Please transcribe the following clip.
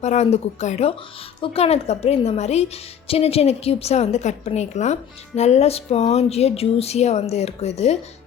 வந்து குக் ஆகிடும். குக் ஆனதுக்கப்புறம் இந்த மாதிரி சின்ன சின்ன க்யூப்ஸாக வந்து கட் பண்ணிக்கலாம். நல்லா ஸ்பாஞ்சியாக ஜூஸியாக வந்து இருக்கும் இது.